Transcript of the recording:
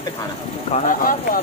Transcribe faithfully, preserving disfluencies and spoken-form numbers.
खाना। खाना खाना।